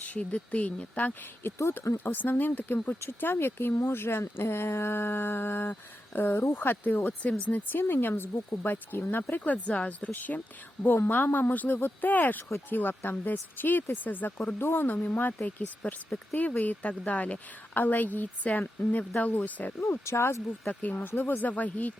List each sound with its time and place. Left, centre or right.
0.0 s a woman's voice: left
9.4 s a woman's voice: left
14.6 s a woman's voice: left
20.1 s speech: left
20.7 s a woman's voice: left